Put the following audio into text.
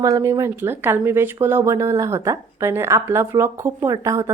मला मी म्हटलं, काल मी व्हेज पुलाव बनवला होता, पण आपला व्लॉग खूप मोठा होता.